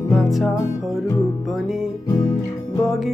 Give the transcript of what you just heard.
माछाहरू पनि।